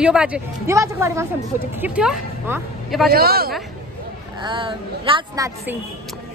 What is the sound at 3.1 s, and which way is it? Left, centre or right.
Speech, right.